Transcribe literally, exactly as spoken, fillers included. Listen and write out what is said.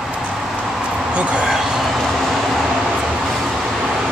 Okay.